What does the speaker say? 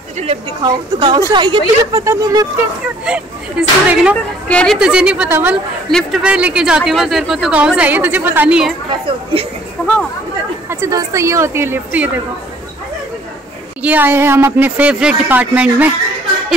तुझे लिफ्ट दिखाऊं तो गाँव से आई है, तुझे पता नहीं लिफ्ट कैसी होती है। इसको देखना, कह रही तुझे नहीं पता, बोल लिफ्ट पे लेके जाती हूँ तेरे को, तो गाँव से आई है तुझे पता नहीं है। हाँ अच्छा दोस्तों ये होती है लिफ्ट, ये देखो। ये आए हैं हम अपने फेवरेट डिपार्टमेंट में।